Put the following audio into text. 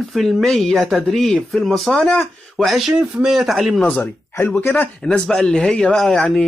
80% تدريب في المصانع و20% تعليم نظري. حلو كده. الناس بقى اللي هي بقى يعني.